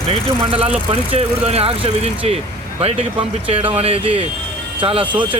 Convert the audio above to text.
Negative మండలాల్లో పని చేయకూడదు అని ఆంక్ష విధించి బయటికి పంపించేయడం అనేది చాలా.